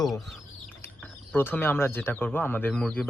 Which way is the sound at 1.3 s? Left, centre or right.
Left.